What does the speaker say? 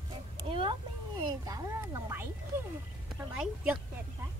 Yêu mấy cỡ lòng bảy, bảy giật.